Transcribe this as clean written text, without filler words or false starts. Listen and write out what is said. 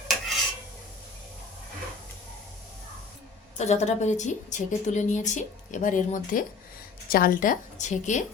তো যতটা পেরেছি ছেঁকে তুলে নিয়েছি। এবার এর মধ্যে চালটা ছেঁকে।